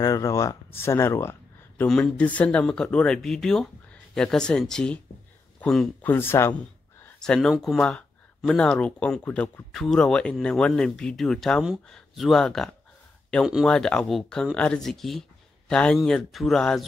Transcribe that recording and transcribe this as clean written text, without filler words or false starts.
Ƙararrawa sanarwa, domin duk sanda muka ɗora bidiyo ya kasance kun samu. Sannan kuma muna roƙonku da ku tura wannan bidiyo tamu zuwa ga 'yan uwa da abokan arziki ta hanyar turawa.